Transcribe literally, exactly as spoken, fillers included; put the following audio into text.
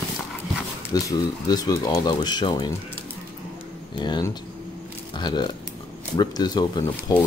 This was, this was all that was showing, and I had to rip this open to pull